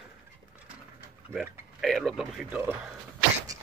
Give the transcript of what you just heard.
Vean, ahí lo torcí todo.